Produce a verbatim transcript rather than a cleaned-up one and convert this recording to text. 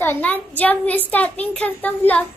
तो ना जब स्टार्टिंग करता ब्लॉग।